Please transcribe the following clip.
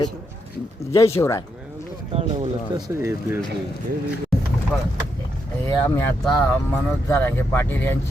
जय शिवराय. हे आम्ही आता मनोज जरांगे पाटील यांची.